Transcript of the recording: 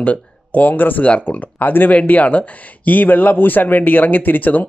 കോൺഗ്രസ്സുകാർക്കുണ്ട്. അതിനുവേണ്ടിയാണ് ഈ വെള്ളപൂശാൻ വേണ്ടി ഇറങ്ങിത്തിരിച്ചതും.